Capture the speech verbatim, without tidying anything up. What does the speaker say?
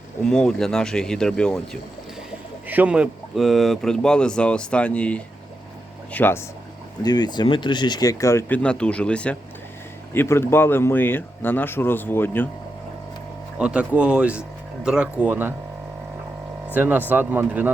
Умов для наших гідробіонтів. Що ми е, придбали за останній час? Дивіться, ми трішечки, як кажуть, піднатужилися. І придбали ми на нашу розводню отакого ось дракона. Це на Садман.